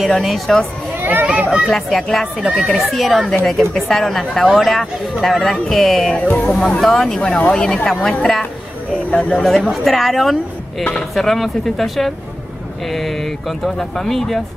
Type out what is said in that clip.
Ellos, clase a clase, lo que crecieron desde que empezaron hasta ahora, la verdad es que fue un montón y bueno, hoy en esta muestra lo demostraron. Cerramos este taller con todas las familias.